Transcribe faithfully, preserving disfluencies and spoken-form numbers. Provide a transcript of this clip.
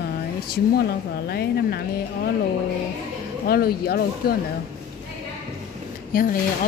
Chỉ mua nó vào lấy năm nào đi ở lô ở lô gì ở lô chua nữa giờ thì.